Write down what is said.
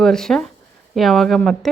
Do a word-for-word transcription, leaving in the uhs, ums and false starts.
ವರ್ಷ ಯಾವಾಗ ಮತ್ತೆ.